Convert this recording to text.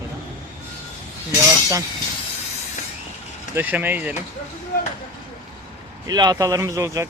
Yavaştan döşemeye gidelim. İlla hatalarımız olacak.